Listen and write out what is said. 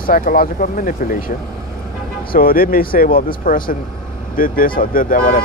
Psychological manipulation. So they may say, well, this person did this or did that, whatever.